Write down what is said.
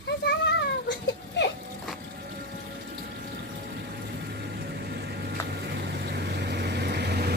Ang sarap!